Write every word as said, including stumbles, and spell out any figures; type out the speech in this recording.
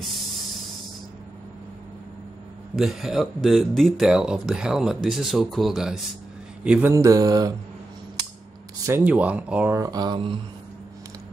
The hel the detail of the helmet, this is so cool, guys. Even the Shen Yuang or um,